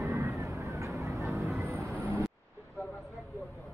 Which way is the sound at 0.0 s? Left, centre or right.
Right.